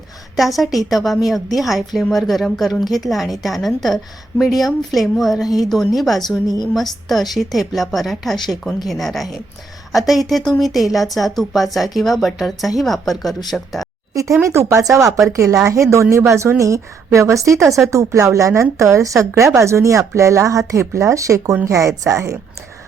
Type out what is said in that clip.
त्यासाठी तवा मी अगदी हाय फ्लेमवर गरम करून घेतला आणि त्यानंतर मीडियम फ्लेमवर ही दोन्ही बाजूनी मस्त अशी थेपला पराठा शेकून घेणार आहे. आता इथे तुम्ही तेलाचा, तुपाचा किंवा बटरचाही वापर करू शकता. इथे मी तुपाचा वापर केला आहे. दोन्ही बाजूनी व्यवस्थित असं तूप लावल्यानंतर सगळ्या बाजूनी आपल्याला हा थेपला शेकून घ्यायचा आहे.